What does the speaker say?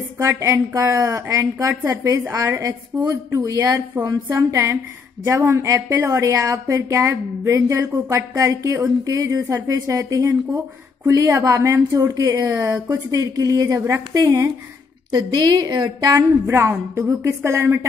Cut and cut surface are expose to air from some time. जब हम Apple और या फिर क्या है ब्रिंजल को कट करके उनके जो सरफेस रहते हैं उनको खुली हवा में हम छोड़ के कुछ देर के लिए जब रखते हैं तो they turn brown. तो वो किस कलर में?